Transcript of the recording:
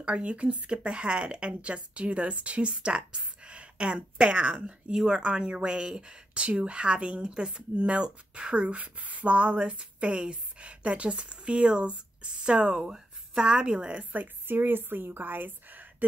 Or you can skip ahead and just do those two steps and bam, you are on your way to having this melt-proof, flawless face that just feels so fabulous. Like seriously, you guys,